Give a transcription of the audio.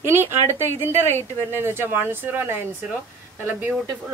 ഇനി അടുത്ത ഇതിന്റെ റേറ്റ് വരുന്നതെന്ന് വെച്ചാൽ 1090. നല്ല ബ്യൂട്ടിഫുൾ.